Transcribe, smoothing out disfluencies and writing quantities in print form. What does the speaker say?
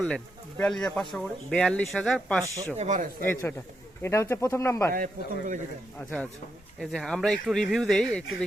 বললেন? 42,500 করে। 42,500। এভারেজ। এই ছোট, এটা হচ্ছে প্রথম নাম্বার। হ্যাঁ, প্রথম প্যাকেজ এটা। আচ্ছা, এই যে আমরা একটু রিভিউ দেই, একটু।